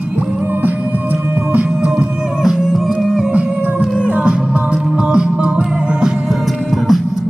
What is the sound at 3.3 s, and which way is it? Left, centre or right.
Music, right.